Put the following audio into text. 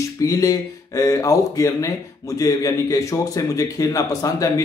Spiele auch gerne, मुझे यानी कि शौक से मुझे खेलना पसंद है।